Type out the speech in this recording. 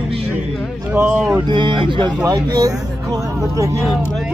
Oh, dang, you guys like it? Cool, look, they're here.